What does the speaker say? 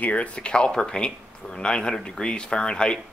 Here it's the Kalper paint for 900 degrees Fahrenheit.